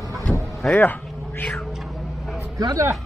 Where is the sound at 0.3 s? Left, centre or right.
Centre.